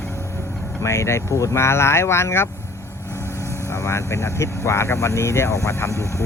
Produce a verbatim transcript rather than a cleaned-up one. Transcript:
ไม่ได้พูดมาหลายวันครับ ประมาณเป็นอาทิตย์กว่าครับวันนี้ได้ออกมาทำ YouTube.